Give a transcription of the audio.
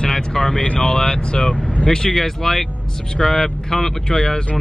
Tonight's car meet and all that. So make sure you guys like, subscribe, comment what you guys want.